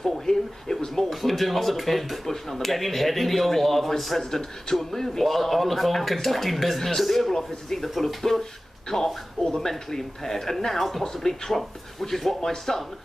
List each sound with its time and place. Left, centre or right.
0.3 s speech: centre
1.1 s speech: centre
4.2 s speech: centre